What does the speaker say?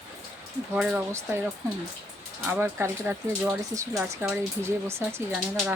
ঘরের অবস্থা এরকম। আবার কালকে রাত্রে জ্বর এসেছিলো, আজকে আবার এই ভিজে বসে আছি, জানি না।